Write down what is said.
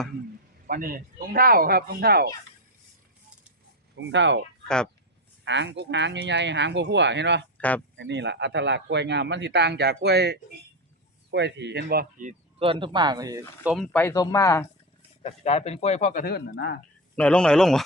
วันนี้ถุงเท้าครับถุงเท้าถุงเท้า ครับ หางกุกหางใหญ่ๆหางพัวๆเห็นบ่ ครับ อันนี้ล่ะอัตลักษณ์กล้วยงามมันสิต่างจากกล้วยที่เห็นบ่ที่ส่วนทุกมากที่สมไปสมมาก็สิกลายเป็นกล้วยพ่อกระเทือนน่ะนะ หน่อยลงหน่อยลง